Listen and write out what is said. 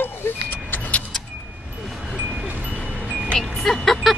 Thanks.